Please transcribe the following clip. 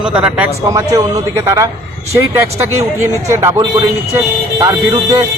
তারা ট্যাক্স কমাচ্ছে, অন্যদিকে তারা সেই ট্যাক্সটাকেই উঠিয়ে নিচ্ছে, ডাবল করে নিচ্ছে। তার বিরুদ্ধে।